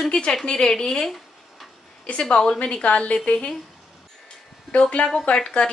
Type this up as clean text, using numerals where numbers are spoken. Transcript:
की चटनी रेडी है, इसे बाउल में निकाल लेते हैं। ढोकला को कट कर